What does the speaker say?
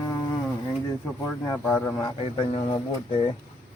Yung engine support niya para makita nyo mabuti.